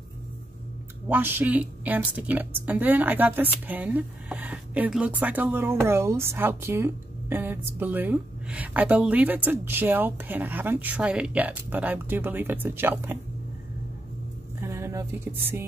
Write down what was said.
Washi and sticky notes. And then I got this pen. It looks like a little rose. How cute. And it's blue. I believe it's a gel pen. I haven't tried it yet, but I do believe it's a gel pen. And I don't know if you could see.